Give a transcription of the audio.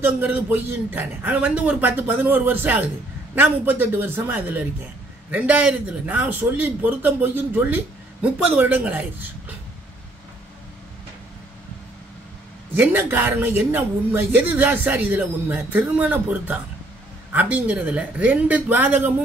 பொருத்தங்கிறது பொய்யின்ட்டானே. அவன் வந்து ஒரு 10-11 வருஷம் ஆகுது. நான் 38 வருஷமாக அதில் இருக்கேன். 2000 நான் சொல்லி பொருத்தம் பொய்ன்னு சொல்லி 30 வருடங்கள் ஆயிடுச்சு. என்ன காரணம், என்ன உண்மை, எதுதான் சார் இதில் உண்மை? திருமண பொருத்தம் அப்படிங்கிறதுல ரெண்டு துவாதகமும்.